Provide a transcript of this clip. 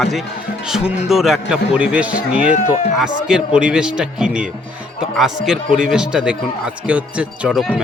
মাঝে সুন্দর একটা পরিবেশ নিয়ে। তো আজকের পরিবেশটা কি নিয়ে? তো আজকের পরিবেশটা দেখুন, আজকে হচ্ছে চড়ক।